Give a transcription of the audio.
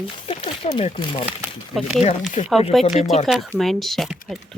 Така сама, як і в маркеті. А в Це ж той же самий пакетиках менше. А тут.